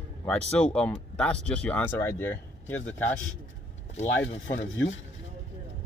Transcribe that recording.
Right, so that's just your answer right there. Here's the cash live in front of you.